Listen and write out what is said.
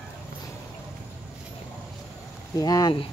Yan.